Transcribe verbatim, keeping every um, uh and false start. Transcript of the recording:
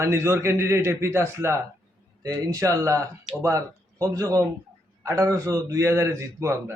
নিজের ক্যান্ডিডেট এপিত আসলা, তে ইনশাআল্লাহ ওবার কমসে কম আঠারোশো দুই হাজারে জিতবো আমরা।